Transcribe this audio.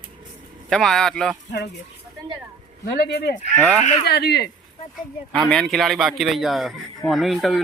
કેમ આયો આટલો? હેડો ઘેર. લઈ લે બે બે. હા. લઈ જા રહ્યું. હા, મેન ખેલાડી બાકી રહી જાય. હું ઇન્ટરવ્યુ.